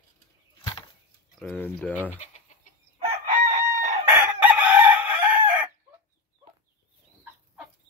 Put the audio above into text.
And